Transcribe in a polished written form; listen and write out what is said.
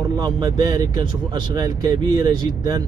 اللهم بارك، كنشوفوا اشغال كبيرة جدا.